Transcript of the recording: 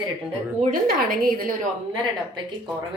ഉഴുന്നാണെങ്കിൽ ഇതിലൊരു 1.5 ഡപ്പയ്ക്ക് കുറവ്.